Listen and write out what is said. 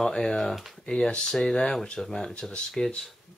ESC there, which I've mounted to the skids.